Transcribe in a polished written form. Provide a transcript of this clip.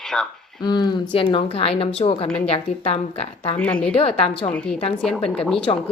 ครับ เซียนหนองคายนำโชคคันมันอยากติดตามก็ตามนั้นเลยเด้อตามช่องที่ทางเซียนเพิ่นก็มีช่อง